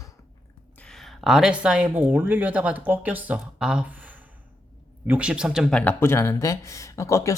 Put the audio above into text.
RSI 뭐 올리려다가 꺾였어. 아, 63.8 나쁘진 않은데 꺾였어.